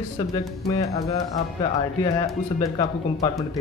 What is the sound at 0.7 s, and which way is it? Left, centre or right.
Speech, centre.